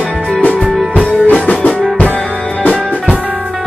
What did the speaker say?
After there is no why.